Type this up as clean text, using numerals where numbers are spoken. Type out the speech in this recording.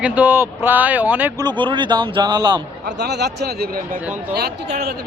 কিন্তু প্রায় অনেকগুলো গরুরই দাম জানালাম। আর জানা যাচ্ছে না যে ইব্রাহিম ভাই কোন তো।